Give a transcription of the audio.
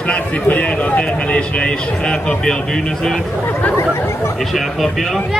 Látszik, hogy erre a terhelésre is elkapja a bűnözőt, és elkapja.